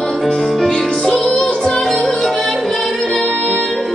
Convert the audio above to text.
Pir Sultanım erlerle.